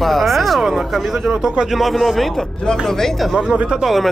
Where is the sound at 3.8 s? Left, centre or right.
Centre.